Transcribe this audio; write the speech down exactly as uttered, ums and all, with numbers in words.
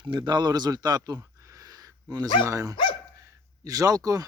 Не дало результату. Ну, не знаю. І жалко.